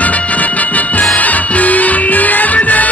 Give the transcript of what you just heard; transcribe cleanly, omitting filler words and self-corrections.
(no speech)